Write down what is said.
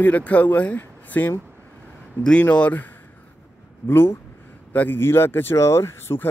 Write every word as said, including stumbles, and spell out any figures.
भी रखा हुआ है, सेम ग्रीन और ब्लू, ताकि गीला कचरा और सूखा।